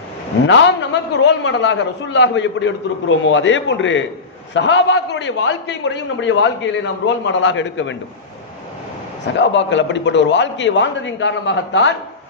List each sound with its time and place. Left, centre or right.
0.5 s a man's voice: left
9.2 s a man's voice: left